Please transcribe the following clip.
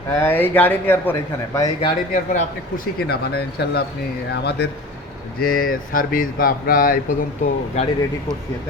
এই গাড়ি নেওয়ার পর এখানে বা এই গাড়ি নেওয়ার পরে আপনি খুশি কিনা, মানে ইনশাল্লাহ আপনি আমাদের যে সার্ভিস বা আমরা এই পর্যন্ত গাড়ি রেডি করছি, এতে।